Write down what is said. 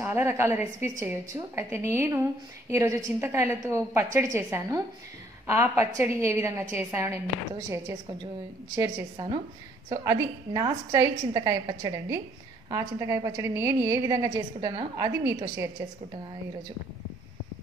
చాలా రకాల రెసిపీస్ చేయొచ్చు. అయితే నేను ఈరోజు చింతకాయలతో పచ్చడి చేశాను. ఆ పచ్చడి ఏ విధంగా చేశానో నేను మీతో షేర్ చేస్తాను. సో అది నా స్టైల్ చింతకాయ పచ్చడి అండి. ఆ చింతకాయ పచ్చడి నేను ఏ విధంగా చేసుకుంటున్నానో అది మీతో షేర్ చేసుకుంటున్నాను ఈరోజు.